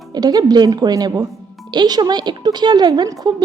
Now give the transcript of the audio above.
এটাকে ব্লেন্ড করে নেব। এই সময় একটু খেয়াল রাখবেন, খুব